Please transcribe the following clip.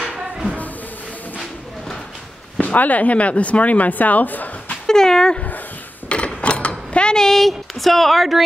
I let him out this morning myself. Hey there. Penny! So our dream.